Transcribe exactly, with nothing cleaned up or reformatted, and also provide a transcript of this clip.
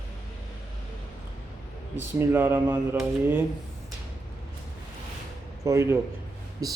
Bismillahirrahmanirrahim. Koyduk.